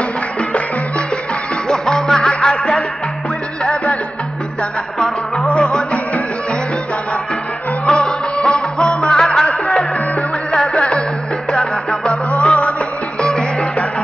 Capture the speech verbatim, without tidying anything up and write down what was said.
وهو مع العسل واللبن من سمح بروني، من سمح هو هو هو مع العسل واللبن من سمح بروني، من سمح.